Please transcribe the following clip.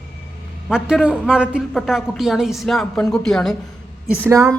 മറ്റൊരു മതത്തിൽപ്പെട്ട കുട്ടിയാണ്, ഇസ്ലാം പെൺകുട്ടിയാണ്. ഇസ്ലാം.